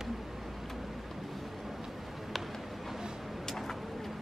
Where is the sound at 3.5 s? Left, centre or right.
Centre.